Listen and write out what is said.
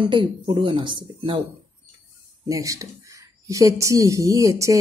అంటే ఇప్పుడు అని వస్తుంది, now. Next HE.